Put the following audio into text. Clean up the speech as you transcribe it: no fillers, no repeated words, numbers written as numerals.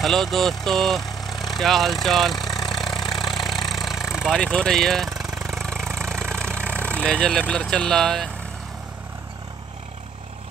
Hello दोस्तों, क्या हालचाल। बारिश हो रही है, लेजर लेवलर चल रहा है।